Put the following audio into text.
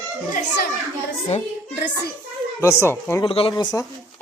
ഡ്രസ്സോ? ഓൻ കൊടുക്കാനുള്ള ഡ്രസ്സാ?